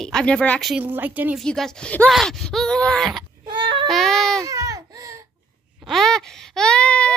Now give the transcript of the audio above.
I've never actually liked any of you guys. Ah! Ah! Ah! Ah!